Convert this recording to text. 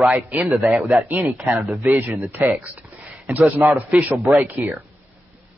Right into that without any kind of division in the text. And so it's an artificial break here.